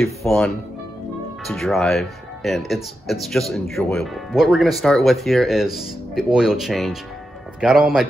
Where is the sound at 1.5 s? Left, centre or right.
Centre.